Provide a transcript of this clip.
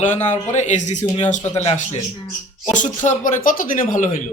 নেওয়ার পরে SDC homeo হাসপাতালে আসলেন। ওষুধ খাওয়ার পরে কতদিনে ভালো হইলো?